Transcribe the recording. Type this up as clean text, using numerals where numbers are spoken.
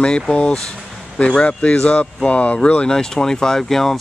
Maples. They wrap these up, really nice 25 gallons.